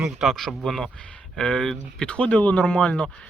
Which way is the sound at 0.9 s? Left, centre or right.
Centre.